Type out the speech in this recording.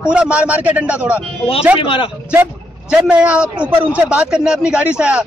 पूरा मार मार के डंडा तोड़ा। जब मैं यहाँ ऊपर उनसे बात करने अपनी गाड़ी से आया।